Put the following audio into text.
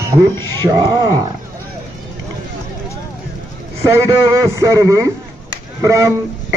Good shot. Side over service from.